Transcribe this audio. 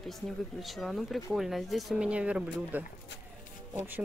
Песни выключила. Ну, прикольно. Здесь у меня верблюды. В общем,